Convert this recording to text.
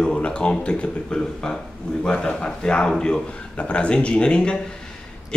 La Comtech, per quello che riguarda la parte audio la Prasa Engineering.